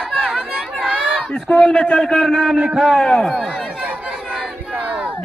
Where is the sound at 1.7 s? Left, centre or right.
Left.